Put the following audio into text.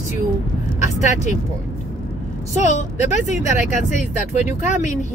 You a starting point. So the best thing that I can say is that when you come in